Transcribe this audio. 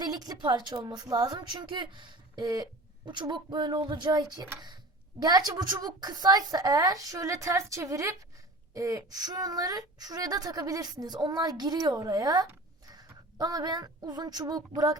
Delikli parça olması lazım. Çünkü bu çubuk böyle olacağı için. Gerçi bu çubuk kısaysa eğer şöyle ters çevirip şunları şuraya da takabilirsiniz. Onlar giriyor oraya. Ama ben uzun çubuk bırak.